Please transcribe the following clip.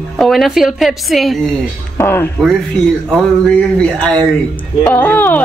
Oh, when you feel Pepsi? Yeah. Oh. We feel Irie. Yeah. Oh.